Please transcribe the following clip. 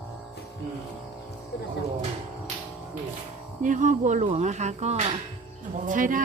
ยี่ห้อบัวหลวงนะคะ ก็ ใช้ได้